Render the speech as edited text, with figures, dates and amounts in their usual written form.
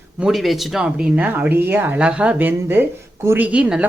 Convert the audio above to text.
மூடி வச்சிட்டோம் அப்படின்னா அப்படியே அழகாக வெந்து குறுகி நல்லா.